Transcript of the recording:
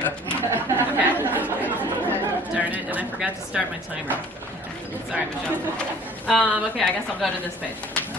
Okay. Darn it, and I forgot to start my timer. Sorry, Michelle. Okay, I guess I'll go to this page.